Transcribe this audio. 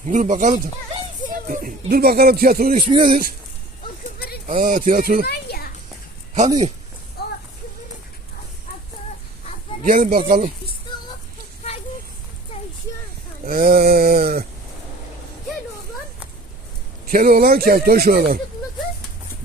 Dur bakalım. Dur bakalım, tiyatronun ismi nedir? O kıvırık Aa, tiyatro. var ya. Hani? O kıvırık atı Gelin bakalım. İşte o her gün taşıyor. Kel olan. Kel olan keltoş olan.